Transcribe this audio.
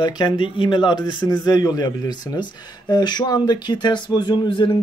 Kendi e-mail adresinize yollayabilirsiniz. Şu andaki test versiyonu üzerinde.